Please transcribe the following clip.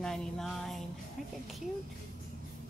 99. Aren't they cute?